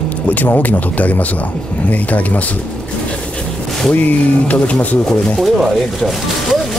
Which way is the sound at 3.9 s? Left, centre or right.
Left.